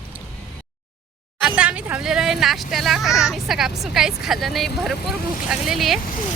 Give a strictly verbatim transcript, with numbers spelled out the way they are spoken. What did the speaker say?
आता आम्ही थांबलेलो आहे नाश्त्याला, कारण आम्ही सकाळपासून काहीच खाल्लं नाही, भरपूर भूक लागलेली आहे.